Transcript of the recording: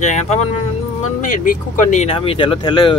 อย่างนั้นเพราะมันไม่เห็นมีคู่กรณีนะครับมีแต่รถเทรลเลอร์